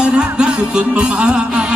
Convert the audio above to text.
รักรักสุดๆประมาณ